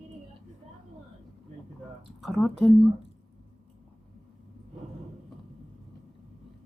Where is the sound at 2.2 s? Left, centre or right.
Centre.